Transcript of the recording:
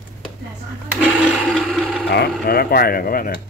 Đó, nó đã quay rồi các bạn này.